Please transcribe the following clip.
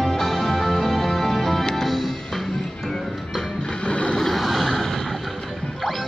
(no speech)